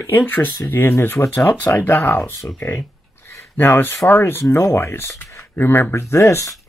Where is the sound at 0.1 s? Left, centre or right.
Left.